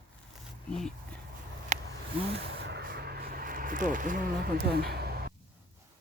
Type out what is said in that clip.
นี่ กระโดดไปนู่นแล้วเพื่อนๆ